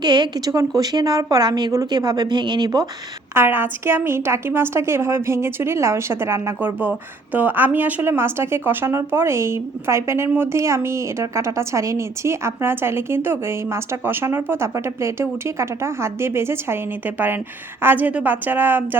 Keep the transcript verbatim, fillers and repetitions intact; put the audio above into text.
কিছুক্ষণ কষিয়ে নেওয়ার পর আমি এগুলোকে এভাবে ভেঙে নিব। আর আজকে আমি টাকি মাছটাকে এভাবে ভেঙে চুরি লাউয়ের সাথে রান্না করব। তো আমি আসলে মাছটাকে কষানোর পর এই ফ্রাই প্যানের মধ্যেই আমি এটার কাঁটাটা ছাড়িয়ে নিচ্ছি। আপনারা চাইলে কিন্তু এই মাছটা কষানোর পর তারপর একটা প্লেটে উঠিয়ে কাঁটাটা হাত দিয়ে বেছে ছাড়িয়ে নিতে পারেন। আর যেহেতু বাচ্চারা।